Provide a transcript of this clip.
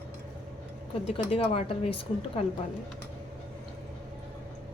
కొద్ది కొద్దిగా వాటర్ వేసుకుంటూ కలపాలి.